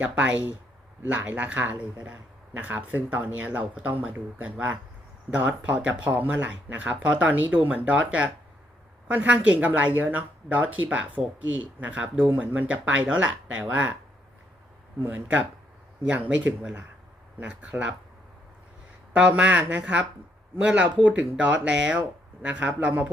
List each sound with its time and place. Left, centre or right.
0.0 s speech: centre
15.0 s speech: right
19.1 s speech: centre